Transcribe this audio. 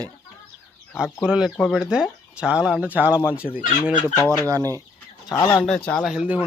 ఆకుకూరలు ఎక్కువ పెడితే చాలా అంటే చాలా మంచిది. ఇమ్యూనిటీ పవర్ కానీ చాలా అంటే చాలా హెల్తీగా.